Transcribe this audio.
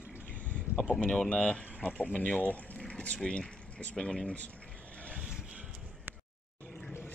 I put manure in there, I put manure between the spring onions.